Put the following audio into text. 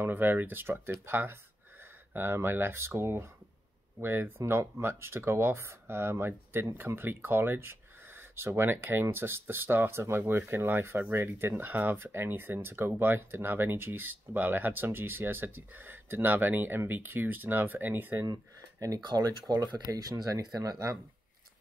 A very destructive path. I left school with not much to go off. I didn't complete college. So when it came to the start of my working life, I really didn't have anything to go by. Didn't have any well, I had some GCS, I didn't have any NVQs, didn't have anything, any college qualifications, anything like that.